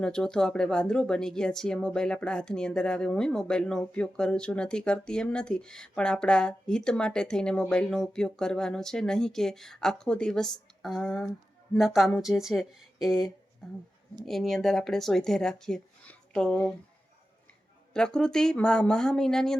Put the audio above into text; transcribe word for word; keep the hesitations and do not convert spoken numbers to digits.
ચોથો આપણે વાંદરો બની ગયા છીએ. મોબાઈલ આપણા હાથની અંદર આવે. હું મોબાઈલનો ઉપયોગ કરું છું, નથી કરતી એમ નથી, પણ આપણા હિત માટે થઈને મોબાઈલનો ઉપયોગ કરવાનો છે, નહીં કે આખો દિવસ નકામું જે છે એ એની અંદર આપણે શોધે રાખીએ. તો પ્રકૃતિ મહા મહિનાની.